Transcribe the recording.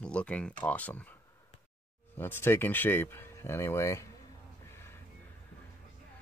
Looking awesome. That's taking shape anyway.